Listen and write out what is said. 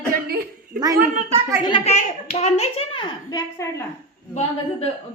नाही नाही. तिला काय बांधायचे ना बॅक साईडला. बांधायचं तर.